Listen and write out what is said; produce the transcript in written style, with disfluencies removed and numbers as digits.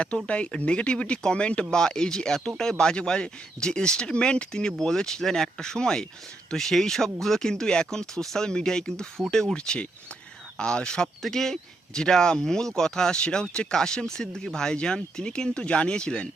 এতটাই negativity comment বা এই যে এতটাই বাজে বাজে যে স্টেটমেন্ট তিনি বলেছিলেন একটা সময়, তো সেই সবগুলো কিন্তু এখন সোশ্যাল মিডিয়ায় কিন্তু ফুটে উঠছে। আর সবথেকে যেটা মূল কথা সেটা হচ্ছে কাসেম সিদ্দিকী ভাইজান তিনি কিন্তু জানিয়েছিলেন।